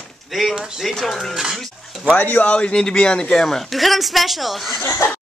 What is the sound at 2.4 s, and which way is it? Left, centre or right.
Speech, left.